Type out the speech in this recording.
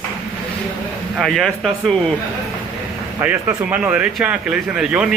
Allá está su mano derecha, que le dicen el Johnny.